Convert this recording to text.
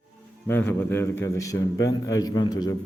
Merhaba değerli kardeşlerim, ben Ercüment Hoca.